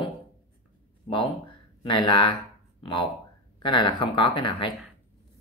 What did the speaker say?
4, này là 1, cái này là không có cái nào hết.